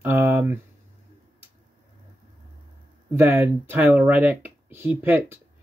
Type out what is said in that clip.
Then Tyler Reddick, he pit.